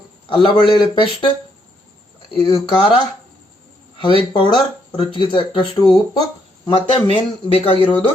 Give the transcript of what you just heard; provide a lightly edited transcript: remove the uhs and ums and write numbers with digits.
ಅಲ್ಲ ಬೆಳ್ಳುಳ್ಳಿ ಪೇಸ್ಟ್, ಇದು ಖಾರ, ಹವೇಜ್ ಪೌಡರ್, ರುಚಿಗೆ ತಕ್ಕಷ್ಟು ಉಪ್ಪು ಮತ್ತು ಮೇನ್ ಬೇಕಾಗಿರೋದು.